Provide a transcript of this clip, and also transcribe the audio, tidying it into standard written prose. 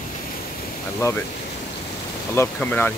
I love it. I love coming out here.